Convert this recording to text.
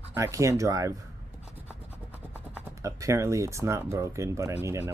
I can't drive. Apparently it's not broken, but I need an